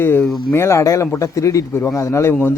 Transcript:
மேலே அடையாளம் போட்டால் திருடிட்டு போயிடுவாங்க. அதனால இவங்க வந்து